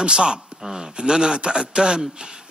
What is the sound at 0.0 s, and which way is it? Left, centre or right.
Speech, right.